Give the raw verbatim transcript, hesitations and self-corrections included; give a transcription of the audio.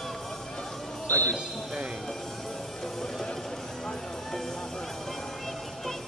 It's like he's in pain.